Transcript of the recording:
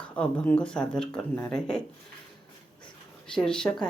अभंग सादर करणार आहे. शीर्षक.